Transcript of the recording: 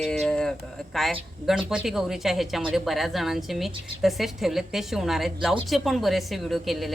काय गणपती गौरीच्या ह्याच्यामध्ये बऱ्याच जणांचे मी तसेच ठेवले, ते शिवणार आहेत. ब्लाऊजचे पण बरेचसे व्हिडिओ केलेले.